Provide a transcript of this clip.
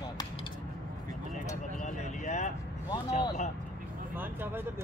बदले का बदला ले लिया। 1 all.